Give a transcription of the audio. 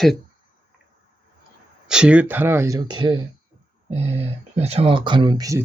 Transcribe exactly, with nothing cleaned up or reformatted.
지읒 하나가 이렇게 예, 정확한 운필이.